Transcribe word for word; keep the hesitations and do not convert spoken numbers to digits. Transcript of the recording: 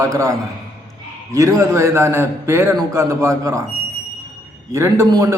பார்க்குறாங்க. இருபது வயதான பேரன் உட்கார்ந்து பார்க்குறான். இரண்டு மூணு.